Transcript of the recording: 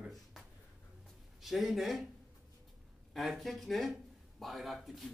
Şey ne? Erkek ne? Bayrak dikili.